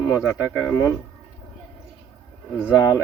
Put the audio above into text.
মজাটা কেমন, জাল।